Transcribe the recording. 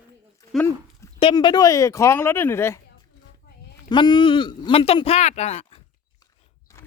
มันเต็มไปด้วยของแล้วด้วยนี่เด้ มันต้องพลาดอ่ะ